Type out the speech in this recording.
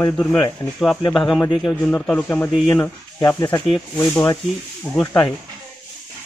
दुर्मिळ आहे आणि तो आपल्या भागामध्ये किंवा जुन्नर तालुक्यामध्ये येणं हे आपल्यासाठी एक वैभवाची गोष्ट आहे.